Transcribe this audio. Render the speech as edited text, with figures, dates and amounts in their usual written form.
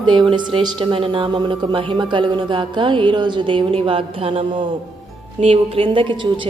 దేవుని శ్రేష్టమైన నామమునకు మహిమ కలుగునుగాక. ఈరోజు దేవుని వాగ్దానము: నీవు క్రిందకి చూచే.